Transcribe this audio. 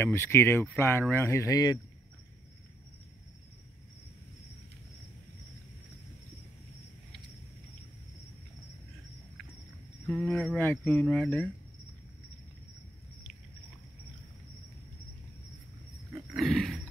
That mosquito flying around his head. That raccoon right there.